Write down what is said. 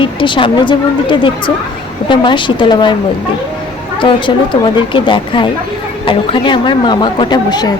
সামনে যে মন্দিরটা দেখছো ওটা মা শীতলা মায়ের মন্দির। তো চলো তোমাদেরকে দেখাই। আর ওখানে আমার মামা কটা বসে আছে।